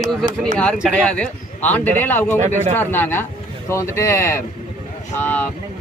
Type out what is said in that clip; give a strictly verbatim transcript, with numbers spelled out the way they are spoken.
லூசர்ஸ்னு யாரும் கிடையாது. On the டேல அவங்கவுங்க பெஸ்ட்டாக இருந்தாங்க. ஸோ வந்துட்டு.